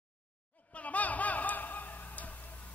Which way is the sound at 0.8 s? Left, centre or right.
Left.